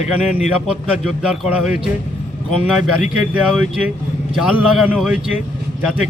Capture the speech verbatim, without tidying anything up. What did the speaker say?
এখানে নিরাপত্তা জোরদার করা হয়েছে, গঙ্গায় ব্যারিকেড দেওয়া হয়েছে, জাল লাগানো হয়েছে যাতে।